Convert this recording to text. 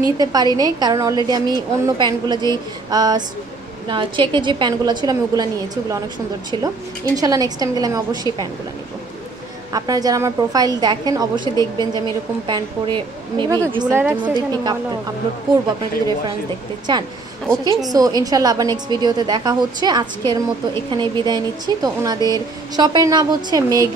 নিতে পারি নাই, কারণ অলরেডি আমি অন্য প্যান্টগুলো যেই চেকে যে প্যান্টগুলো ছিল আমি ওগুলো নিয়েছি, ওগুলো অনেক সুন্দর ছিল। ইনশাল্লাহ নেক্সট টাইম গেলে আমি অবশ্যই প্যান্টগুলো নিব। আপনারা যারা আমার প্রোফাইল দেখেন অবশ্যই দেখবেন যে আমি এরকম প্যান্ট পরে মেবি রিসেন্টের মধ্যে পিক আপলোড করবো, আপনারা যদি রেফারেন্স দেখতে চান। ওকে, সো ইনশাল্লাহ আবার নেক্সট ভিডিওতে দেখা হচ্ছে। আজকের মতো এখানেই বিদায় নিচ্ছি। তো ওনাদের শপের নাম হচ্ছে মেঘ।